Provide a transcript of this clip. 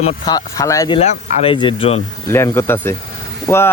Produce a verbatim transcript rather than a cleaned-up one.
ফালাই দিলাম, আর এই যে ড্রোন ল্যান্ড করতেছে। ওয়া।